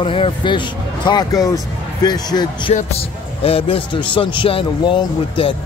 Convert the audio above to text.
Here, fish tacos, fish and chips, and Mr. Sunshine along with that.